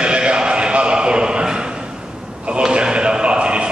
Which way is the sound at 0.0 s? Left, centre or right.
Right.